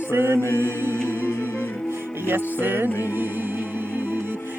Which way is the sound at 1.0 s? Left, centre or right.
Left.